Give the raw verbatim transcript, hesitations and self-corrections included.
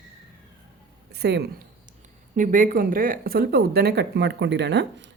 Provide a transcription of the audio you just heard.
Same ನೀವು ಬೇಕು ಅಂದರೆ ಸ್ವಲ್ಪ ಉದ್ದನೇ ಕಟ್ ಮಾಡ್ಕೊಂಡಿರೋಣ.